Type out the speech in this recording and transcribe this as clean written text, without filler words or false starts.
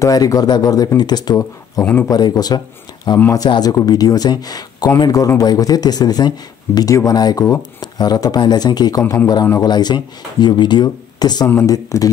तयारी गर्दा गर्दै पनि त्यस्तो हुनु परेको छ। म चाहिँ आजको भिडियो चाहिँ कमेन्ट गर्नुभएको थियो, त्यसैले चाहिँ भिडियो बनाएको हो र तपाईलाई चाहिँ केही कन्फर्म गराउनको लागि चाहिँ यो भिडियो त्यस सम्बन्धित।